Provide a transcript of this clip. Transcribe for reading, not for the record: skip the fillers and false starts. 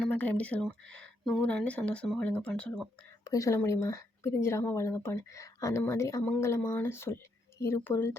மணமக்களை எப்படி சொல்லுவோம்? 100 ஆண்டு சந்தோஷமாக வாழுங்கப்பான்னு சொல்லுவோம். போய் சொல்ல முடியுமா? பிரிஞ்சிடாமல் வாழுங்கப்பான்னு. அந்த மாதிரி அமங்கலமான சொல், இரு பொருள்.